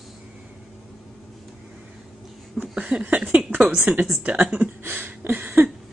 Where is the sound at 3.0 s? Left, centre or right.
Right.